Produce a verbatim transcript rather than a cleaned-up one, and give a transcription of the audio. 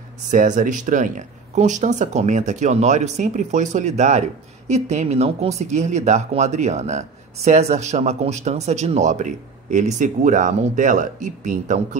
César estranha. Constança comenta que Honório sempre foi solidário e teme não conseguir lidar com Adriana. César chama Constança de nobre. Ele segura a mão dela e pinta um